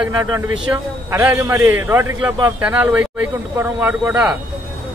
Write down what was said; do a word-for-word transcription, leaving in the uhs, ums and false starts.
విషయం. అలాగే మరి rotary club of Tenali Vaikunthapurram వారు కూడా.